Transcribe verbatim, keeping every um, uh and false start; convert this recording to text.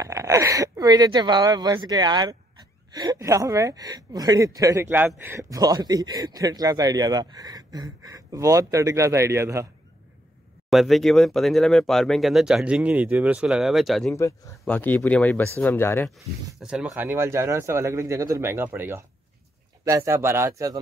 मुझे छुपा हुआ है बस के यार। राह में बड़ी थर्ड क्लास, बहुत ही third class idea था, बहुत third class idea था। मज़े के बाद पता नहीं चला मेरे पावर बैंक के अंदर चार्जिंग ही नहीं थी, मैंने उसको लगाया हुआ है चार्जिंग पे। बाकी ये पूरी हमारी बस में हम जा रहे हैं। असल में खाने वाले जा रहे हैं, सब अलग अलग जगह तो महंगा पड़ेगा। प्लस आप बारात का।